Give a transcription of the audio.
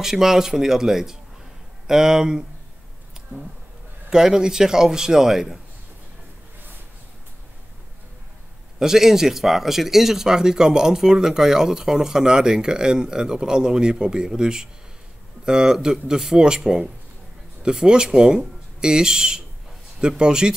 Maximalis van die atleet. Kan je dan iets zeggen over snelheden? Dat is een inzichtvraag. Als je de inzichtvraag niet kan beantwoorden, dan kan je altijd gewoon nog gaan nadenken en het op een andere manier proberen. Dus de voorsprong. De voorsprong is de positie.